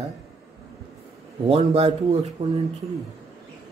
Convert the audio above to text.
1 by 2 exponent 3।